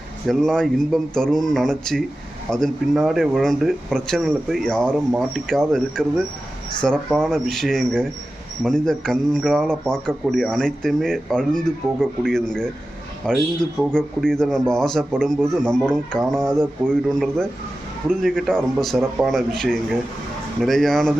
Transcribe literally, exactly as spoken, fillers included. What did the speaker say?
எல்லாம் இன்பம் தரும்னு நினச்சி அதன் பின்னாடி உழண்டு பிரச்சனையில் போய் யாரும் மாட்டிக்காத இருக்கிறது சிறப்பான விஷயங்க. மனித கண்களால் பார்க்கக்கூடிய அனைத்துமே அழிந்து போகக்கூடியதுங்க. அழிந்து போகக்கூடியதை நம்ம ஆசைப்படும் போது நம்மளும் காணாத போயிடுன்றதை புரிஞ்சுக்கிட்டால் ரொம்ப சிறப்பான விஷயங்க. நிலையானது.